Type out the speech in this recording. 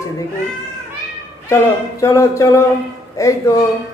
দেখুন, চলো চলো চলো, এই তো।